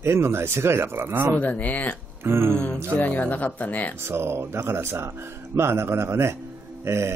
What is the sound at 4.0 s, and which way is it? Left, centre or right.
Mantra, right.